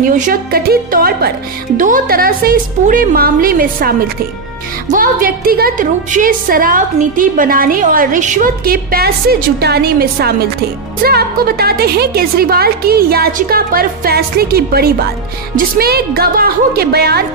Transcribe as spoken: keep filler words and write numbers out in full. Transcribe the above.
नियोजक कथित तौर पर दो तरह से इस पूरे मामले में शामिल थे। वह व्यक्तिगत रूप से शराब नीति बनाने और रिश्वत के पैसे जुटाने में शामिल थे। दूसरा आपको बताते हैं केजरीवाल की याचिका पर फैसले की बड़ी बात, जिसमें गवाहों के बयान।